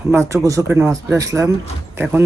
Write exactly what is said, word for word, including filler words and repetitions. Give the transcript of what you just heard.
মাত্র গোসল করে নামাজ পড়ে আসলাম। এখন।